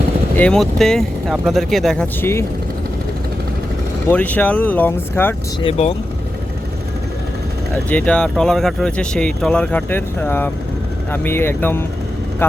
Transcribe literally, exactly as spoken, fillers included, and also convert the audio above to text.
এই মুহূর্তে আপনাদেরকে দেখাচ্ছি বরিশাল লঞ্চঘাট এবং যেটা ট্রলারঘাট রয়েছে সেই ট্রলারঘাটের আমি একদম।